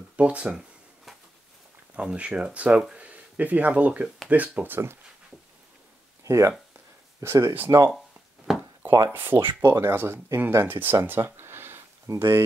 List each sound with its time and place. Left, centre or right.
0.1 s speech: right
2.0 s speech: centre
2.7 s speech: centre
3.0 s speech: right
6.2 s speech: right
8.5 s a sound: centre
9.1 s speech: right
9.7 s speech: right
9.9 s speech: right
12.1 s speech: right